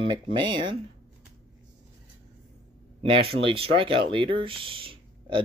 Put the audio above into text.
McMahon. National League strikeout leaders. A